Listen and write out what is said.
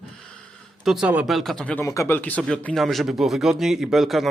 To cała belka, to wiadomo, kabelki sobie odpinamy, żeby było wygodniej i belka nam.